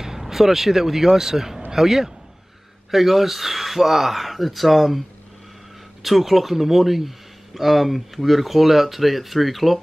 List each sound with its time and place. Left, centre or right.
0.0 s a man's voice: centre
6.0 s speech: centre